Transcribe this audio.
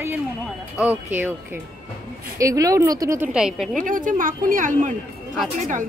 মনোহরা। ওকে ওকে, এগুলোও নতুন নতুন টাইপের। এটা হচ্ছে মাখনি আলমন্ড, চকলেট।